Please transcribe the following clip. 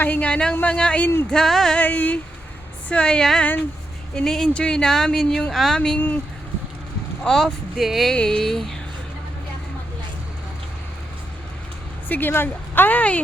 Pahinga ng mga inday. So ayan, ini-enjoy namin yung aming off day. Sige, ay!